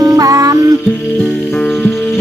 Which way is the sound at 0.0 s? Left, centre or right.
Right.